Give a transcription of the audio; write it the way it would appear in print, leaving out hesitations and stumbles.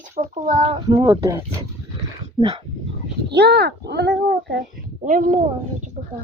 Поклала. Молодець. На. Як? Мене руки не можуть брати.